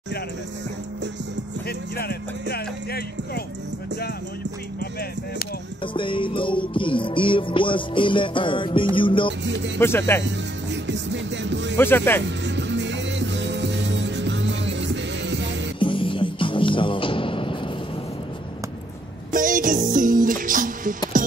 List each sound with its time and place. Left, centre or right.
1.7 s speech: left
5.9 s music: left
9.8 s speech: centre
10.2 s music: right
11.7 s speech: centre
12.4 s music: right
15.8 s music: left
19.3 s music: right